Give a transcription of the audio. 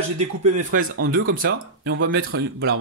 J'ai découpé mes fraises en deux comme ça et on va mettre, voilà,